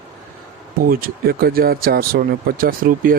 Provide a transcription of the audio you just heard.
ભુજ 1450 રૂપિયા.